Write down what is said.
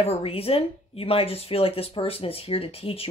Reason, you might just feel like this person is here to teach you.